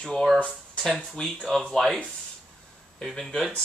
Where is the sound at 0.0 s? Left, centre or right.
Centre.